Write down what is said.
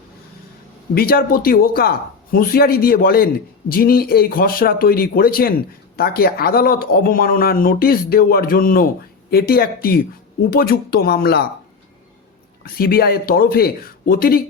বিচারপতি ওকা হুঁশিয়ারি দিয়ে বলেন, যিনি এই খসড়া তৈরি করেছেন তাকে আদালত অবমাননার নোটিশ দেওয়ার জন্য এটি একটি উপযুক্ত মামলা। সিবিআইয়ের তরফে অতিরিক্ত।